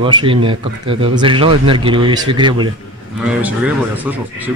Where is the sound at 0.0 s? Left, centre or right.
Centre.